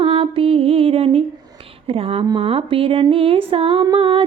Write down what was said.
પીરની, રામા પીરની.